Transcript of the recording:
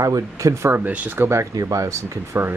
I would confirm this. Just go back into your BIOS and confirm